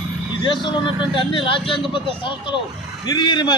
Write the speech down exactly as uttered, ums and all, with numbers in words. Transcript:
ఈ దేశంలో ఉన్నటువంటి అన్ని రాజ్యాంగబద్ధ సంస్థలు నిర్వీర్యమై.